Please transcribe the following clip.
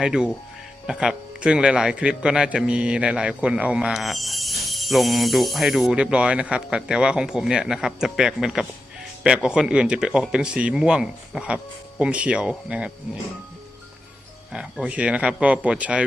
ให้ดูนะครับ ซึ่งหลาย ๆ คลิปก็น่าจะมีหลาย ๆ คนเอามา ลงดูให้ดูเรียบร้อยนะครับแต่ว่าของผมเนี่ยนะครับจะแปลกเหมือนกับแปลกกว่าคนอื่นจะไปออกเป็นสีม่วงนะครับอมเขียวนะครับนี่ โอเคนะครับ ก็โปรดใช้